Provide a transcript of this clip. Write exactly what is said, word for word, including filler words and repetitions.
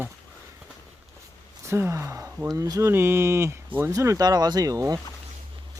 자, 원순이, 원순을 따라가세요.